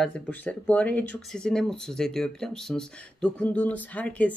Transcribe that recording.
Burçları. Bu ara en çok sizi ne mutsuz ediyor biliyor musunuz? Dokunduğunuz herkes.